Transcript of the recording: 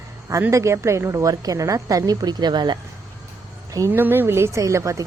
அந்த கேப்பில் என்னோடய ஒர்க் என்னென்னா தண்ணி பிடிக்கிற வேலை. இன்னுமே வில்லேஜ் சைடில்.